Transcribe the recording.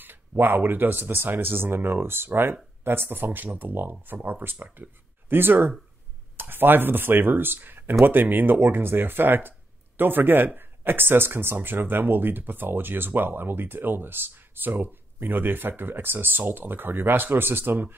Wow, what it does to the sinuses and the nose, right? That's the function of the lung from our perspective. These are five of the flavors and what they mean, the organs they affect. Don't forget, excess consumption of them will lead to pathology as well and will lead to illness. So we know the effect of excess salt on the cardiovascular system.